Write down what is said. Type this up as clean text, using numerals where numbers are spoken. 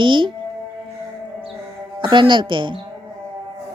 அப்புறம் என்ன இருக்குது?